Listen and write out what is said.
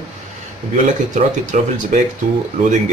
بيقول لك ال truck travels back to loading.